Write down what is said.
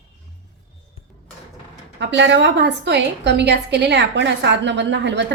आपला रवा भाजतोय, कमी गॅस केलेला आहे आपण, असं आदनमधनं हलवत.